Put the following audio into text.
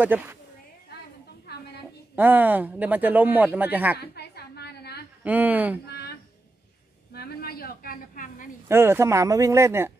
ก็จะ ใช่มันต้องทำไหมนะพี่ เออเดี๋ยวมันจะล้มหมดมันจะหัก สานไปสานมานะ อืม มา หมามันมาหยอกกันจะพังนะนี่ เออ ถ้าหมามาวิ่งเล่นเนี่ย